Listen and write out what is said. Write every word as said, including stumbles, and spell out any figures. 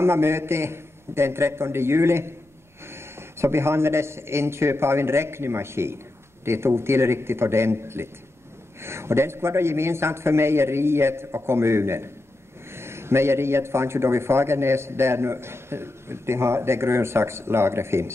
Samma möte den trettonde juli så behandlades inköp av en räknemaskin. Det tog till riktigt ordentligt. Och den skulle vara gemensamt för mejeriet och kommunen. Mejeriet fanns ju då vid Fagernäs där nu det, har, det grönsakslagret finns.